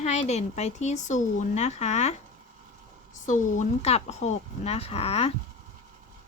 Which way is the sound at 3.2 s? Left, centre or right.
Left.